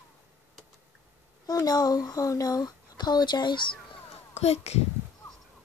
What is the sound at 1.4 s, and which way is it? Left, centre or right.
Speech, left.